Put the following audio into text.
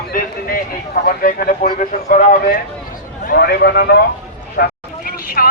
দিনে এই খাবারটা এখানে পরিবেশন করা হবে, ঘরে বানানো। সব।